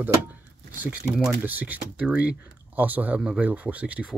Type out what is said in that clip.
The 61 to 63. Also have them available for 64.